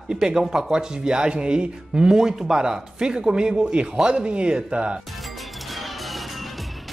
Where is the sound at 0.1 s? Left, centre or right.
Centre.